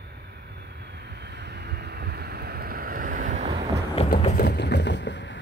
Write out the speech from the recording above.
(no speech)